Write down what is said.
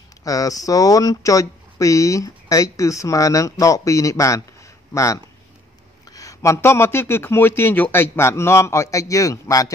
0.2 x គឺស្មើនឹងដក2នេះបានបាទបន្ទាប់មកទៀតគឺក្មួយទាញយក x បាទនាំឲ្យ x យើងបាទ។